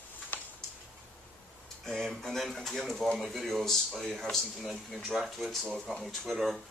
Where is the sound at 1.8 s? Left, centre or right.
Centre.